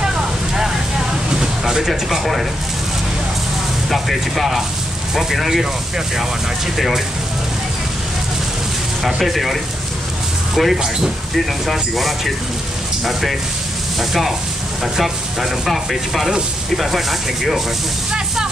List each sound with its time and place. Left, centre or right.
0.1 s a sound: centre
1.7 s speech: centre
3.9 s speech: centre
9.0 s speech: centre